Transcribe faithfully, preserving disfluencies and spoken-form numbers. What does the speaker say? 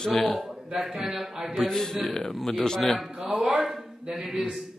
Быть, мы должны.